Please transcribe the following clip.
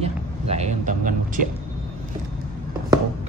Nhé, giải tầm gần 1 triệu. Ok.